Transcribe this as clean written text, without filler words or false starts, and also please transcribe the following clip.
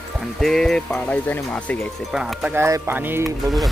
आणि ते पाडायचं आणि मासे घ्यायचे. पण आता काय पाणी बघू शकता.